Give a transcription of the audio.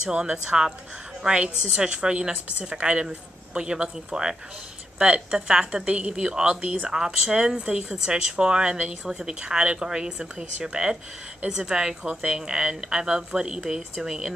Tool on the top right to search for, you know, specific item, what you're looking for. But the fact that they give you all these options that you can search for, and then you can look at the categories and place your bid, is a very cool thing, and I love what eBay is doing in